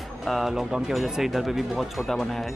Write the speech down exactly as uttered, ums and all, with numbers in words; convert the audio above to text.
Lockdown की वजह से इधर पे भी बहुत छोटा बनाया है।